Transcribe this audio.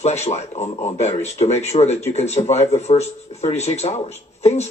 Flashlight on batteries to make sure that you can survive the first 36 hours. Things.